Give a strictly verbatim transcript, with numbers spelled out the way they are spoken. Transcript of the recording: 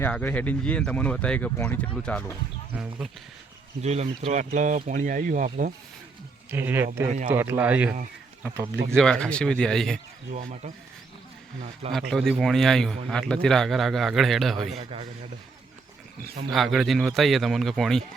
આગળ હેડીને જઈએ ને તમને બતાવીએ કે પાણી કેટલું ચાલુ. જોઈ લો મિત્રો, આટલા પાણી આવ્યું આપણે. તો આટલા આવી આ પબ્લિક જવા ખાસી બધી આવી છે. જોવા માટે. અને આટલા આટલા બધી પાણી આવ્યું, આટલાથી આગળ આગળ આગળ હેડે હવે. આગળ આગળ હેડે. આગળ જઈને બતાવીએ તમને કે પાણી.